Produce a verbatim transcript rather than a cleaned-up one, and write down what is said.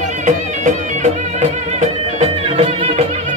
(no speech)